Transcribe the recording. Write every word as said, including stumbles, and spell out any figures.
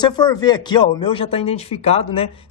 Se você for ver aqui, ó, o meu já tá identificado, né?